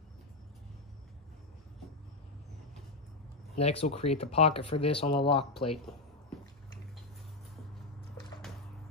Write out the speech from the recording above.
Next, we'll create the pocket for this on the lock plate.